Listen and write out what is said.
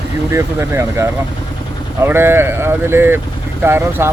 UDF തന്നെയാണ്. കാരണം അവിടെ അതിൽ കാരണം.